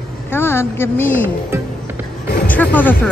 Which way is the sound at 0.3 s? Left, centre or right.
Centre.